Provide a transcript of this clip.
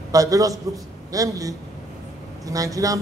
By various groups, namely the Nigerian.